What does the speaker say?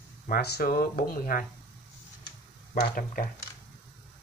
Mã số 42, 300k.